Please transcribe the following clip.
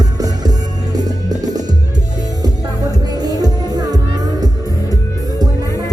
ฝากบทเพลงนี้ด้วยนะคะ วันนั้น